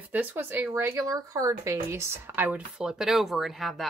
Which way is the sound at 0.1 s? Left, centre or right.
Right.